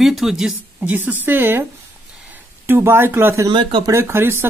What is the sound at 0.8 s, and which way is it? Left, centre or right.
Speech, right.